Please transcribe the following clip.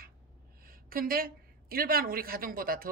근데 일반 우리 가정보다 더.